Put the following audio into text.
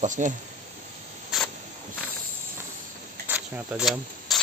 Pasnya sangat tajam.